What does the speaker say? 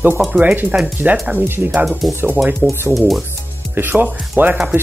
Então o copywriting está diretamente ligado com o seu ROI e com o seu ROAS. Fechou? Bora caprichar.